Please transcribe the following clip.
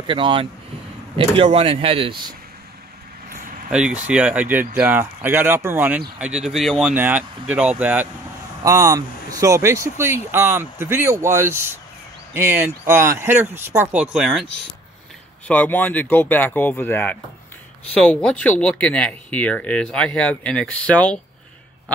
On if you're running headers. As you can see, I got it up and running. I did the video on that, did all that. So basically, the video was header spark plug clearance. So I wanted to go back over that. So what you're looking at here is I have an Excel.